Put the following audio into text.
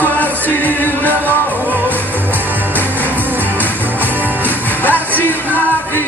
Sur l'Europe.